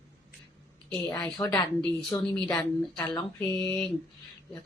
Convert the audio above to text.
AI เขาดันดี ช่วงนี้มีดันการร้องเพลง แล้ว